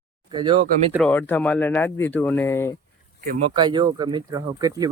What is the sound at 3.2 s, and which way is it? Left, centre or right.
Speech, right.